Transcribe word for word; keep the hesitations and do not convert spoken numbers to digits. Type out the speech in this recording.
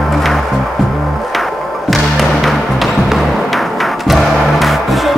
(no speech)